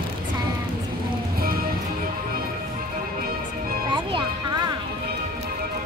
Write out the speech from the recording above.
Very high.